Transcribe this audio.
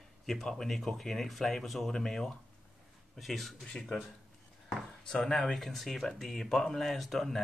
your pot when you're cooking. It flavours all the meal, which is good. So now we can see that the bottom layer is done now.